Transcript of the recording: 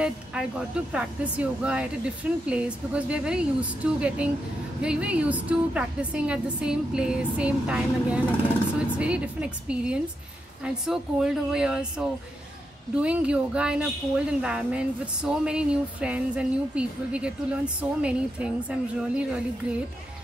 That I got to practice yoga at a different place because we are very used to practicing at the same place, same time again and again. So it's very different experience, and it's so cold over here. So doing yoga in a cold environment with so many new friends and new people, we get to learn so many things. I'm really, really great.